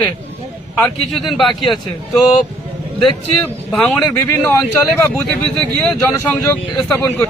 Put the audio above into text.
আর কিছুদিন বাকি আছে, তো দেখছি ভাঙড়ের বিভিন্ন অঞ্চলে বা বুথে বুথে গিয়ে জনসংযোগ স্থাপন করছে।